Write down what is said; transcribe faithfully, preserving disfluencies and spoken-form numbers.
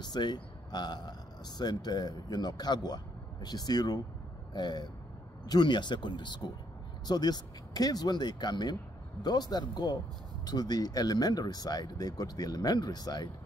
Say uh, Saint uh, you know, Kagwa, Shisiru uh, Junior Secondary School. So these kids, when they come in, those that go to the elementary side, they go to the elementary side.